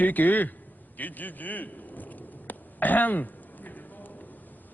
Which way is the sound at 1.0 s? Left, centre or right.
Left.